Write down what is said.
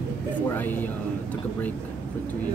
Before I took a break for 2 years.